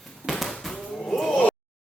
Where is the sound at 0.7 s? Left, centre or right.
Centre.